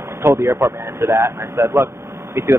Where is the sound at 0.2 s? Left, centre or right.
Right.